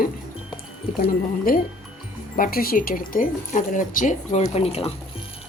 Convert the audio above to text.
இப்போ நம்ம வந்து பட்டர் ஷீட் எடுத்து அதில் வச்சு ரோல் பண்ணிக்கலாம்.